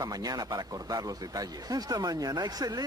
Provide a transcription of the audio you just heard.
Mañana para acordar los detalles. Esta mañana, excelente.